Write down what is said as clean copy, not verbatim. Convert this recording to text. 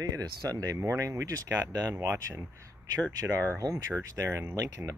It is Sunday morning. We just got done watching church at our home church there in Lincoln,